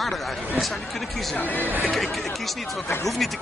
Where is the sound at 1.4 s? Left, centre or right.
Left.